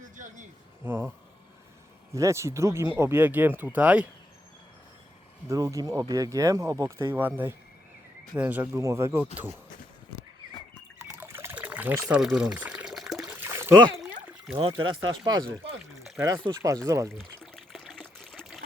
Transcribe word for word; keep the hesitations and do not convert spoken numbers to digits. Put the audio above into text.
No. I leci drugim obiegiem tutaj. Drugim obiegiem obok tej ładnej węża gumowego tu. Wąż cały gorący. O! No teraz to aż parzy. Teraz to już parzy, zobacz.